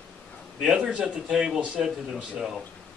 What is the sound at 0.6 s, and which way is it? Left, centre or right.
A man's voice, centre.